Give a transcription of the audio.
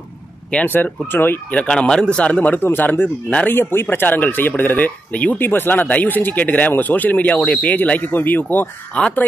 Cancer, புற்றுநோய் இதற்கான மருந்து சார்ந்து மருத்துவம் சார்ந்து நிறைய பொய் பிரச்சாரங்கள் செய்யப்படுகிறது. இந்த யூடியூபர்ஸ்லாம் நான் தயவு செஞ்சு கேட்டுக்கிறேன், உங்கள் சோஷியல் மீடியாவுடைய பேஜ் லைக்குக்கும் வியூக்கும் ஆத்திர.